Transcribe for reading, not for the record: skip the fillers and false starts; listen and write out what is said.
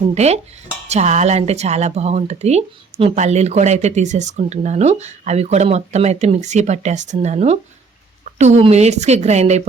చాలా అంటే చాలా బాగుంటుంది. పల్లీలు కూడా అయితే తీసేసుకుంటున్నాను. అవి కూడా మొత్తం అయితే మిక్సీ పట్టేస్తున్నాను. 2 మినిట్స్కి గ్రైండ్ అయిపోతుంది.